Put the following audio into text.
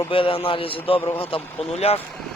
Робили аналізи добрива там по нулях.